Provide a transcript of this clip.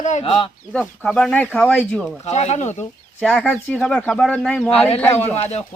હા. એ તો ખબર નહીં, ખવાઈ ગયું હવે. શાખાનું હતું. શાક જ શી ખબર, ખબર જ નહીં, મોડી ખાઈ ગયો.